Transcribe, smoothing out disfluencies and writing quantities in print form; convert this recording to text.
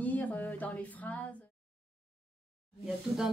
Dans les phrases. Il y a tout un